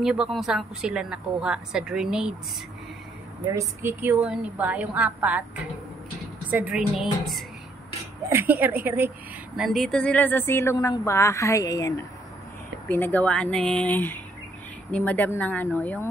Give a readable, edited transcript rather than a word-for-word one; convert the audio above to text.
Niyo ba kung saan ko sila nakuha? Sa drainage. There is yun, iba yung apat sa drainage. Ere, ere. Nandito sila sa silong ng bahay. Ayan. Pinagawaan ni Madam ng ano, yung